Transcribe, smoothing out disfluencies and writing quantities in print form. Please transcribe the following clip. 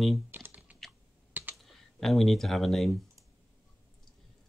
And we need to have a name.